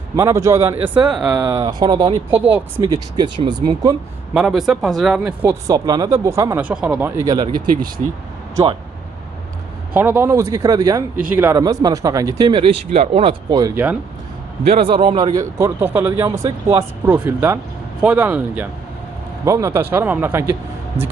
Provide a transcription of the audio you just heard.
Mana bu joydan esa xonadonning podval qismiga tushib ketishimiz mumkin. Mana bu esa пожарный вход hisoblanadi. Bu ham mana shu xonadon egalariga tegishli joy. Xonadonni o'ziga kiradigan eshiklarimiz mana shunaqangi temir eshiklar o'rnatib qo'yilgan. Deraza romlariga to'xtaladigan bo'lsak, plastik profildan foydalanilgan. Va undan tashqari mana bunaqangi.